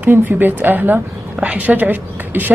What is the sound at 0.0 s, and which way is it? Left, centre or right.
Speech, right.